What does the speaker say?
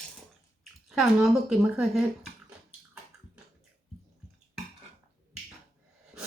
สาวน้อยบ่กินมะเขือเทศ